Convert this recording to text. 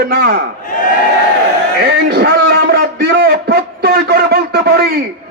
না। ইনশাল্লাহ আমরা দৃঢ় প্রত্যয় করে বলতে পারি,